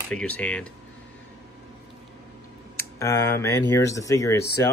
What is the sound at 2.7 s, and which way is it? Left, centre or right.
Speech, centre.